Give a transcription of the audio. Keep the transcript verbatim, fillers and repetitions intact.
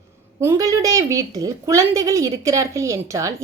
உங்களுடைய வீட்டில் குழந்தைகள் இருக்கிறார்கள் என்றால்.